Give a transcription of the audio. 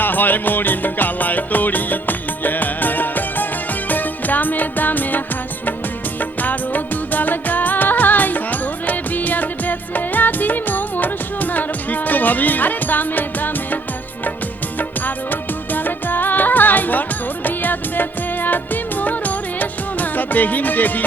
হয় মরিম গালায় তড়ি দিয়া। দামে দামে হাঁস মুরগি আরো দুদাল গাই, তোরে বিয়াত বেচে আদি মোমর সোনার ঠিক তো ভাবি। আরে দামে দামে হাঁস মুরগি আরো দুদাল গাই, তারপর? তোর বিয়াত বেচে আদি মোর রে সোনার। আচ্ছা, দেখিম দেখি।